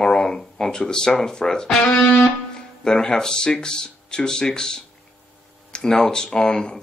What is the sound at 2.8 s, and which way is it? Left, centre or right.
Speech, centre.